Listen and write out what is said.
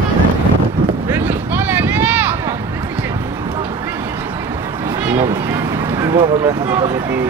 Συγγνώμη. Δεν μπορώ να βάλω ένα γιατί.